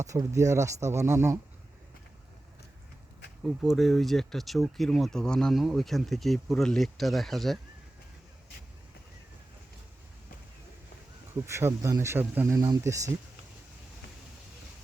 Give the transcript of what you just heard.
পাথর দিয়া রাস্তা বানানো, উপরে ওই যে একটা চৌকির মতো বানানো, ওইখান থেকেই পুরো লেকটা দেখা যায়। খুব সাবধানে সাবধানে নামতেছি।